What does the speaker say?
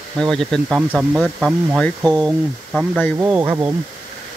ไม่ว่าจะเป็นปั๊มซัมเมอร์ปั๊มหอยโคงปั๊มไดโว่ครับผม